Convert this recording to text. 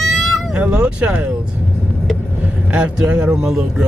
Hello, child. After I got on my little girl.